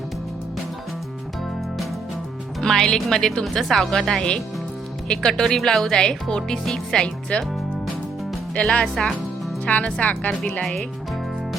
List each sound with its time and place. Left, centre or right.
2.6 s speech: centre
8.5 s speech: centre